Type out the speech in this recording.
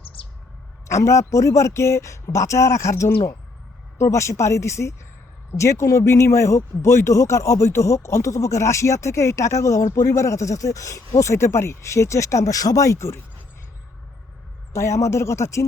আমরা পরিবারকে বাঁচায় রাখার জন্য প্রবাসে পাড়ি দিছি, যে কোনো বিনিময় হোক, বৈধ হোক আর অবৈধ হোক, অন্ততপক্ষে রাশিয়া থেকে এই টাকাগুলো আমার পরিবারের কাছে যাতে পৌঁছাইতে পারি সেই চেষ্টা আমরা সবাই করি। তাই আমাদের কথা চিন্তা।